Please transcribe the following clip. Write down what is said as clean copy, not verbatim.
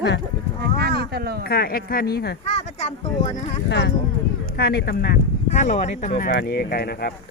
ท่านี้ตลอด ค่ะแอคท่านี้ค่ะ ท่าประจำตัวนะคะ ค่ะ ท่าในตำนานท่ารอในตำนาน โซฟานี้ไกลนะครับ